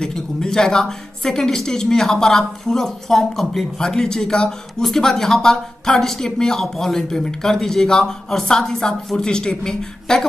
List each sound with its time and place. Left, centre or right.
0.0 s speech: centre